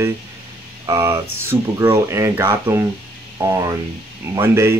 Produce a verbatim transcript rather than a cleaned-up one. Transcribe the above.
Uh, Supergirl and Gotham on Monday.